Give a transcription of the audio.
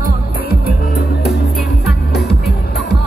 กที่นี้เสียงฉันเป็น